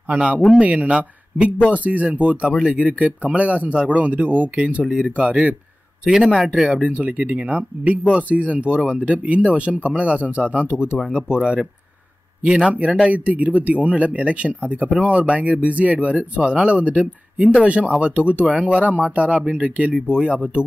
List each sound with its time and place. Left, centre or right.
0.1 s speech: right
2.9 s speech: right
4.8 s speech: centre
5.1 s speech: right
6.0 s speech: centre
6.9 s speech: right
12.7 s speech: right